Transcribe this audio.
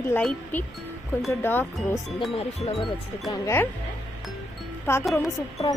Light pink, கொஞ்சம் dark rose, இந்த மாதிரி ஃப்ளவர் வச்சுருக்காங்க. பார்க்க ரொம்ப சூப்பராக.